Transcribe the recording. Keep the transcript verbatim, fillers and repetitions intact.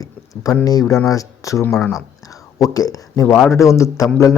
ಬನ್ನಿ, ವಿಡಿಯೋನ ಶುರು ಮಾಡೋಣ. ಓಕೆ, ನೀವು ಆಲ್ರೆಡಿ ಒಂದು ತಂಬ್ಲನ್ನ.